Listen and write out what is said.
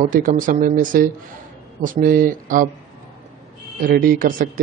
बहुत ही कम समय में से उसमें आप रेडी कर सकते।